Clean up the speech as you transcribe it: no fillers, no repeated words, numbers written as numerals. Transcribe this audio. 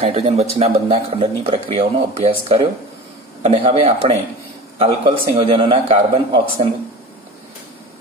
Hydrogen વચ્ચેના બંધના ખંડનની પ્રક્રિયાઓનો અભ્યાસ કર્યો અને હવે આપણે આલ્કોહોલ સંયોજનોના કાર્બન ઓક્સિજન.